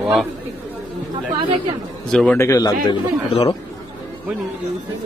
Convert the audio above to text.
বাহ, 0 পয়েন্টে গেলে লাগবে এগুলো। এটা ধরো।